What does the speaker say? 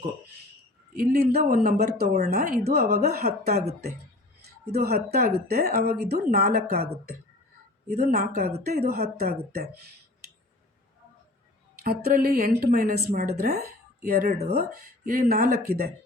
ಇಲ್ಲಿಂದ ಒಂದು ನಂಬರ್ ತೊಗೊಳ್ಳೋಣ. ಇದು ಆವಾಗ 10 ಆಗುತ್ತೆ, ಇದು 10 ಆಗುತ್ತೆ. ಆವಾಗ ಇದು 4 ಆಗುತ್ತೆ, ಇದು 4 ಆಗುತ್ತೆ, ಇದು 10 ಆಗುತ್ತೆ. 10ರಲ್ಲಿ 8 ಮೈನಸ್ ಮಾಡಿದ್ರೆ 2, ಇಲ್ಲಿ 4 ಇದೆ.